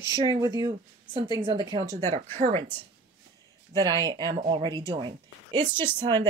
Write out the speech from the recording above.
Sharing with you some things on the counter that are current that I am already doing. It's just time that